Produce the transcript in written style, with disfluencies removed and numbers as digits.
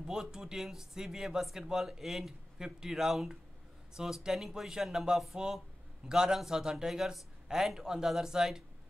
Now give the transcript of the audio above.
Both two teams CBA basketball end 50 round. So standing position number 4, Garang Southern Tigers, and on the other side